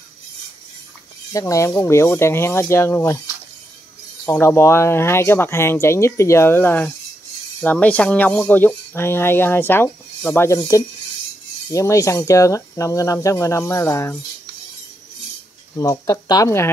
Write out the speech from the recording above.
Chắc này em cũng rượu tèn hen hết trơn luôn rồi. Còn đầu bò hai cái mặt hàng chạy nhất bây giờ là mấy xăng nhông á cô chú, 22 ra 26 là 390. Với mấy xăng trơn á, 5 5 6 5 á là 1 tấc 8 ra.